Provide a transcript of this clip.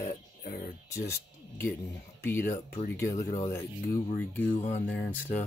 That are just getting beat up pretty good. Look at all that goobery goo on there and stuff.